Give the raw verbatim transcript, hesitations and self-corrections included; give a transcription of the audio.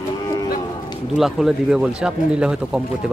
দু লাখ হলে দিবে বলছে, আপনি নিলে হয়তো কম করতে।